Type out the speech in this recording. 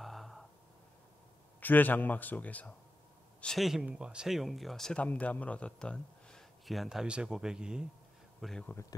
주의 장막 속에서 새 힘과 새 용기와 새 담대함을 얻었던 귀한 다윗의 고백이 우리의 고백도.